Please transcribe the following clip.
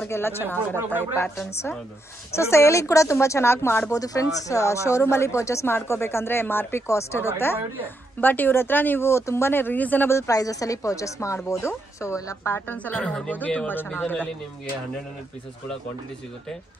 ಎಲ್ಲ ಚೆನ್ನಾಗಿರುತ್ತೆ ಈ patterns. So selling ಕೂಡ ತುಂಬಾ ಚೆನ್ನಾಗಿ ಮಾಡ್ಬೋದು ಫ್ರೆಂಡ್ಸ್. ಶೋರೂಮ್ ಅಲ್ಲಿ ಪರ್ಚೇಸ್ ಮಾಡ್ಕೋಬೇಕಂದ್ರೆ MRP cost ಇರುತ್ತೆ. ಬಟ್ ಇವ್ರ ಹತ್ರ ನೀವು ತುಂಬಾನೇ ರೀಸನಬಲ್ ಪ್ರೈಸಸ್ ಅಲ್ಲಿ ಪರ್ಚೇಸ್ ಮಾಡ್ಬೋದು. ಸೊ ಎಲ್ಲ ಪ್ಯಾಟರ್ನ್ಸ್ ಎಲ್ಲ ನೋಡ್ಬೋದು, ತುಂಬಾ ನಿಮಗೆ ಒಂದೊಂದು ಡಿಸೈನ್ ಅಲ್ಲಿ ನಿಮಗೆ 100 100 ಪೀಸಸ್ ಕೂಡ ಕ್ವಾಂಟಿಟಿ ಸಿಗುತ್ತೆ.